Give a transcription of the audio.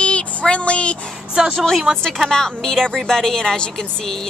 Friendly, sociable. He wants to come out and meet everybody, and as you can see, you